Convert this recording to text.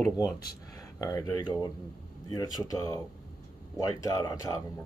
Them once. All right, there you go. Units with the white dot on top of them are